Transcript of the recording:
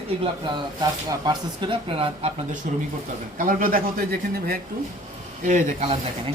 এগুলো আপনারা পারচেস করে আপনারা আপনাদের শোরুমই করতে পারবেন। কালারগুলো দেখাও তো যেখানে ভাই একটু, এই যে কালার দেখেন।